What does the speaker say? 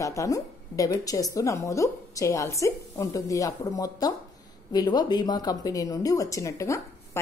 ఖాతాను డెబిట్ చేస్తూ నమోదు చేయాల్సి ఉంటుంది. అప్పుడు మొత్తం విలువ బీమా కంపెనీ నుండి వచ్చినట్టుగా.